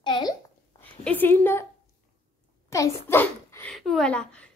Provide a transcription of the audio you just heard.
Elle. Et c'est une peste. Voilà.